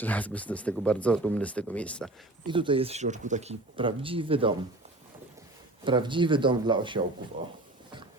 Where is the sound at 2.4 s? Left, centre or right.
Centre.